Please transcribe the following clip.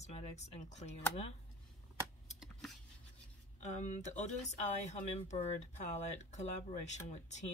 Cosmetics and Clionadh. The Odin's Eye Hummingbird palette collaboration with